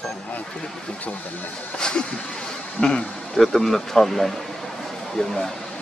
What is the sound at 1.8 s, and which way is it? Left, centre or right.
Speech, left.